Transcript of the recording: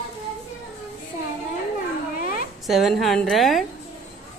700. 700.